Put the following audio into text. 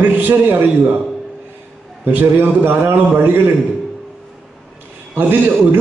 മനുഷ്യരെ അറിയുക. മനുഷ്യരെ അറിയാൻ നമുക്ക് ധാരാളം വഴികളുണ്ട്. അതിൽ ഒരു